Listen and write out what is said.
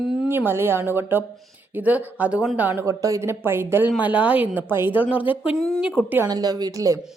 മലയാണ് കേട്ടോ ഇത്. അതുകൊണ്ടാണ് കേട്ടോ ഇതിന് പൈതൽ മല എന്ന്. പൈതൽ എന്ന് പറഞ്ഞാൽ കുഞ്ഞു കുട്ടിയാണല്ലോ വീട്ടിലെ.